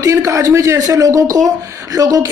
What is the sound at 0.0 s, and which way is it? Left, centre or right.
A woman's voice, right.